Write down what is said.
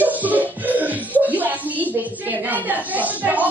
You ask me, these bitches scared. I don't give a fuck.